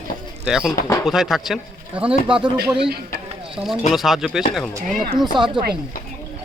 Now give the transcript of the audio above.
তো এখন কোথায় থাকছেন? এখন ওই বাঁধের উপরেই সামান। কোনো সাহায্য পেয়েছেন এখন? আমরা কোনো সাহায্য পাইনি।